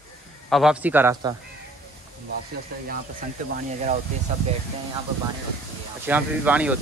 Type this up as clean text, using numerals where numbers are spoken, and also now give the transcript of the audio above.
अब वापसी का रास्ता? वापसी रास्ता यहाँ पर संत बाणी वगैरह होती है, सब बैठते हैं, यहाँ पर बाणी होती है। अच्छा, यहाँ पे भी बाणी होती।